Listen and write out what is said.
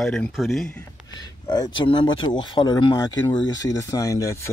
And pretty. Alright, so remember to follow the marking where you see the sign that